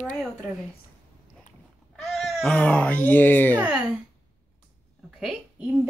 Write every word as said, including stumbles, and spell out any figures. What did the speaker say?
Otra vez. Oh, yeah. Ok.